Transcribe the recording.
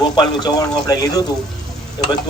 ગોપાલનું ચવાણું આપણે લીધું હતું એ બધું.